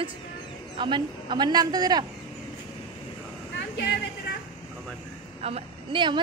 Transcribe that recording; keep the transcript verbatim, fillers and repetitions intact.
अमन, अमन नाम था तेरा? नाम क्या है तेरा? अमन। अमन नहीं, अमन।